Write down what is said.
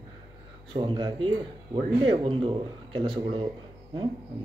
So ಹಂಗಾಗಿ ಒಳ್ಳೆಯ ಒಂದು ಕೆಲಸಗಳು.